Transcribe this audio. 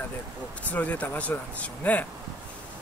でこうくつろいでた場所なんでしょうね。